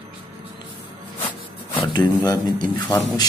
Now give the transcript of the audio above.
What do you mean by information?